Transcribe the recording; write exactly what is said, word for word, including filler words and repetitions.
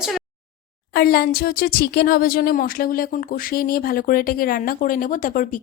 আর লাঞ্চে হচ্ছে চিকেন হবে জন্য মশলাগুলো এখন কষিয়ে নিয়ে ভালো করে এটাকে রান্না করে নেবো। তারপর।